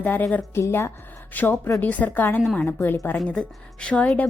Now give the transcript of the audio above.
അവതാരകർക്കില്ല, show പ്രൊഡ്യൂസർക്കാണെന്നുമാണ് Pearle പറഞ്ഞത്. ഷോയുടെ.